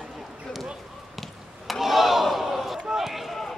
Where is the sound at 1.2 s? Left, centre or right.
Centre.